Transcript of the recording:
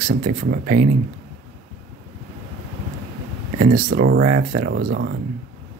Something from a painting. And this little raft that I was on.